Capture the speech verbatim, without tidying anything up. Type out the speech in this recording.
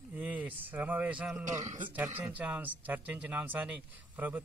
ఈ సమావేశంలో చర్చించ చర్చించిన అంశాన్ని ప్రభుత్వ.